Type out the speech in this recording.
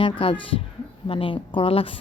কাজ মানে করা লাগছে।